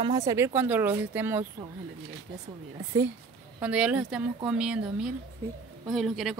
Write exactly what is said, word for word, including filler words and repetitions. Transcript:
Vamos a servir cuando los estemos... Vamos a le mira el queso, mira. Sí, cuando ya los estemos comiendo, mira. Sí. Pues si los quiere.